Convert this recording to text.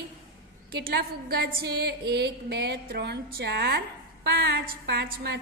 કેટલા ફુગ્ગા છે? 1, 2, 3, 4, 5. પાંચમાં.